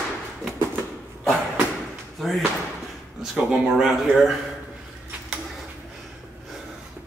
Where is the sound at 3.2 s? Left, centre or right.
Centre.